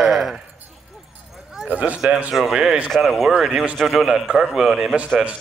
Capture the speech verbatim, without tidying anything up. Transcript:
Because this dancer over here, he's kind of worried. He was still doing that cartwheel and he missed that.